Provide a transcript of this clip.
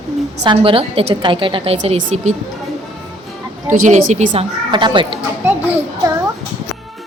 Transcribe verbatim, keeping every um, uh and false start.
सांग बरं, त्याच्यात काय काय टाकायचं रेसिपीत? तुझी रेसिपी सांग पटापट. आता घ्यायचं.